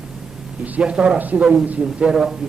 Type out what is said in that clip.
Y si hasta ahora has sido insincero y